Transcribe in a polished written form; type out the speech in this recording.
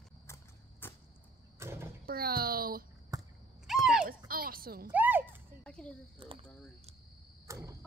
Bro. That was awesome. I can do this.